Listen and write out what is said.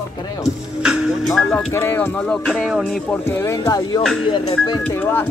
No lo creo, no lo creo, no lo creo, ni porque venga Dios y de repente baje.